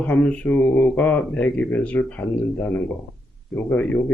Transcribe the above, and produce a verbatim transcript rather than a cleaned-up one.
함수가 매개 변수를 받는다는 거. 요거 요게.